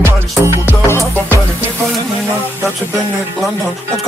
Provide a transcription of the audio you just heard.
Что куда попали, не пали меня, я тебе не Лондон.